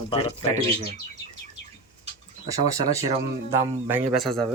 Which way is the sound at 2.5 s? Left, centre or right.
Centre.